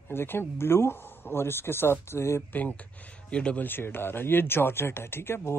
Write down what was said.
देखें ब्लू और इसके साथ पिंक, ये डबल शेड आ रहा है। ये जॉर्जेट है, ठीक है, बहुत।